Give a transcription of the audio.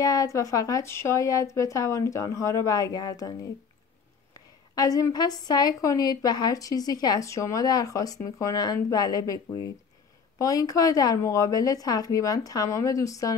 و فقط شاید بتوانید آن‌ها را برگردانید. از این پس سعی کنید به هر چیزی که از شما درخواست می‌کنند بله بگویید. با این کار در مقابل تقریبا تمام دوستان.